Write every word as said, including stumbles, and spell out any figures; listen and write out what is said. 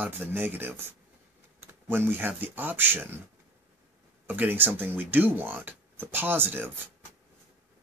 Of the negative when we have the option of getting something we do want, the positive.